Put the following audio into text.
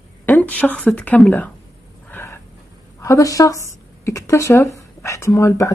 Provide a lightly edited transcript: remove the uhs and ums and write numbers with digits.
أنت شخص تكمله. هذا الشخص اكتشف احتمال بعد.